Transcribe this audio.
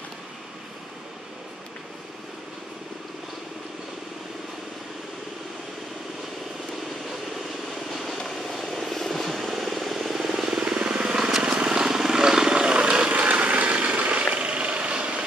Oh no.